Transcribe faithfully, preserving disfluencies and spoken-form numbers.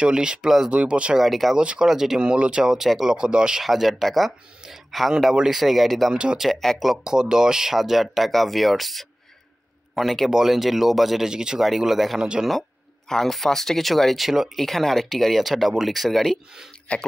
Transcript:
চল্লিশ প্লাস দুই বছর গাড়ি কাগজ করা, যেটি মূল্য চা হচ্ছে এক লক্ষ দশ হাজার টাকা। হাং ডাবল ডিক্সের এই গাড়িটির দাম হচ্ছে এক লক্ষ দশ হাজার টাকা। ভিউয়ার্স, অনেকে বলেন যে লো বাজেটে যে কিছু গাড়িগুলো দেখানোর জন্য। হাং ফার্স্টে কিছু গাড়ি ছিল, এখানে আরেকটি গাড়ি আছে ডাবল ডিক্সের গাড়ি, এক।